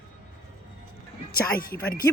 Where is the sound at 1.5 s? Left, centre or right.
Left.